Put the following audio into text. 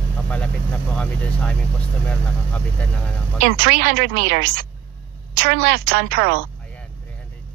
Papalapit na po kami dun sa aming customer, nakakabitan ng ano. In 300 meters. Turn left on Pearl. Ayan, 300.